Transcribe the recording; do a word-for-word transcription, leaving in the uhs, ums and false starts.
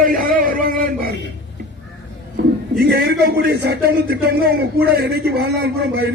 யாராவது வருவாங்களான்னு பாருங்க. இங்க இருக்கக்கூடிய சட்டமும் திட்டமும் உங்க கூட என்னைக்கு வாழ்நாள் பூரா.